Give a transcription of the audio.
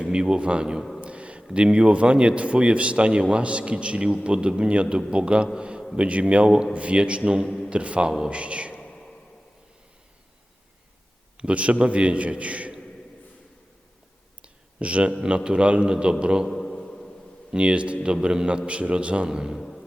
W miłowaniu. Gdy miłowanie Twoje w stanie łaski, czyli upodobnienia do Boga, będzie miało wieczną trwałość. Bo trzeba wiedzieć, że naturalne dobro nie jest dobrem nadprzyrodzonym.